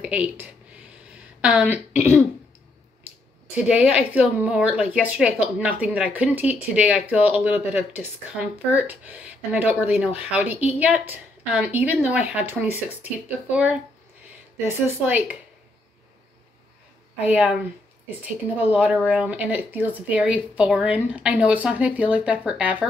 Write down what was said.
Ate. Today I feel more, like yesterday I felt nothing that I couldn't eat. Today I feel a little bit of discomfort and I don't really know how to eat yet. Even though I had 26 teeth before, this is like, it's taking up a lot of room and it feels very foreign. I know it's not going to feel like that forever.